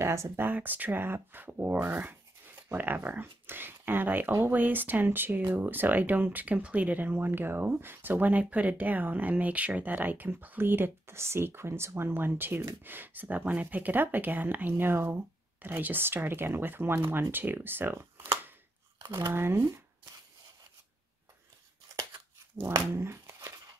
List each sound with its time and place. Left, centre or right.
0.0 s speech: right
0.4 s speech: right
22.6 s speech: right